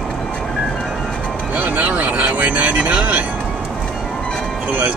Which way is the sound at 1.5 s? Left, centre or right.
Right.